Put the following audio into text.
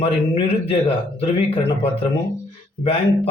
మరియు నిరుద్యోగ ధృవీకరణ పత్రము, బ్యాంక్.